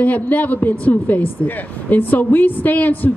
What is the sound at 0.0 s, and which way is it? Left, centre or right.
A woman's voice, left.